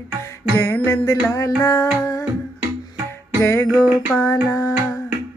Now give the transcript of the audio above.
Jai Nand Lala Jai Gopala.